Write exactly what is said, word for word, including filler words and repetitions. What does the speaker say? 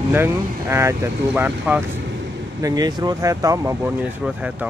និងអាចទទួលបានផលនិងងាយស្រួលថែទាំបងប្អូនងាយស្រួលថែទាំ។